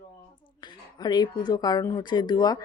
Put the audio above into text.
আর এই পুজো কারণ হচ্ছে দোয়া।